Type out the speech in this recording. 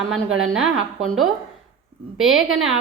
ಸಾಮಾನುಗಳನ್ನು ಹಾಕ್ಕೊಂಡು ಬೇಗನೆ.